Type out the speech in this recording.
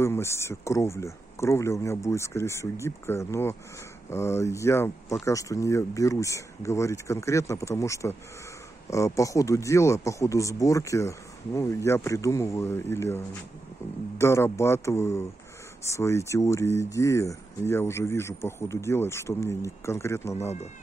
Стоимость кровли. Кровля у меня будет, скорее всего, гибкая, но я пока что не берусь говорить конкретно, потому что по ходу дела, по ходу сборки, ну, я придумываю или дорабатываю свои теории и идеи. Я уже вижу по ходу дела, что мне конкретно надо.